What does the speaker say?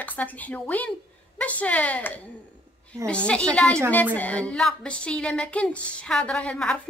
قصات الحلوين باش إلى البنات، لا باش الا ما كنتش حاضره ما عرفنا.